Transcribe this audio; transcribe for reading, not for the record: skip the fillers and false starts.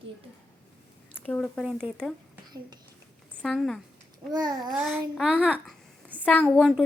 केवढंपर्यंत येतं? सांग ना. वन. हा, सांग. 1 2.